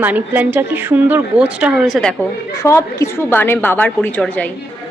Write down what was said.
মানি প্ল্যান্টটা কি সুন্দর গোছটা হয়েছে দেখো, সব কিছু মানে বাবার পরিচর্যায়।